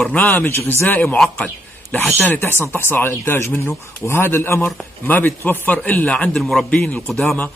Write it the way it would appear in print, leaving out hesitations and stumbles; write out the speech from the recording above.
برنامج غذائي معقد لحتى تحسن تحصل على الإنتاج منه، وهذا الأمر ما بيتوفر الا عند المربين القدامى.